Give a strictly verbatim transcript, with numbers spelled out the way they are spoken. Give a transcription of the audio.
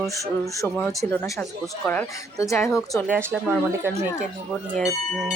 সময়ও ছিল না সাজগোজ করার। তো যাই হোক, চলে আসলাম নর্মালি, কারণ মেয়েকে নিব, নিয়ে।